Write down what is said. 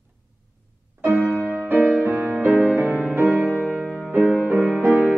(no speech)